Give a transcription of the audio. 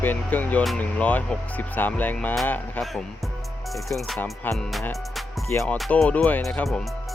เป็นเครื่องยนต์ 163 แรงม้านะครับผม เป็นเครื่อง 3,000 นะฮะ เกียร์ออโต้ด้วยนะครับผม